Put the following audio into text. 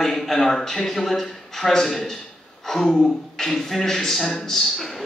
An articulate president who can finish a sentence.